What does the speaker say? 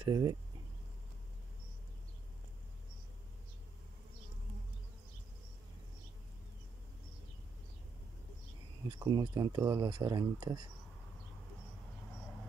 Se ve. Vemos cómo están todas las arañitas.